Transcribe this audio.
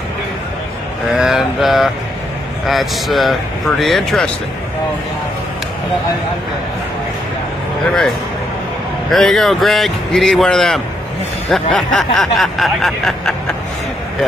And that's pretty interesting. Anyway, there you go, Greg. You need one of them. Yeah.